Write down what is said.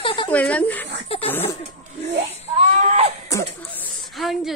Wala. Hang.